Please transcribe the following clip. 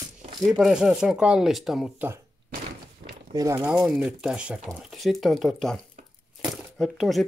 Piiparin sanoi, että se on kallista, mutta elämä on nyt tässä kohti. Sitten on tuommoisia.